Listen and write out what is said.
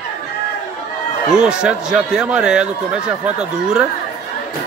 O 7 já tem amarelo, comete a falta dura.